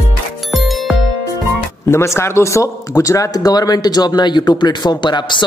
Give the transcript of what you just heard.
નમસ્કાર દોસ્તો, Gujarat government જોબના YouTube platform પર આપ.